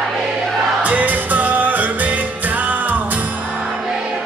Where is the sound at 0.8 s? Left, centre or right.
Right.